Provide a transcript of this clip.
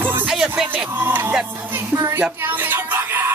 Hey, baby. Yep. Yep.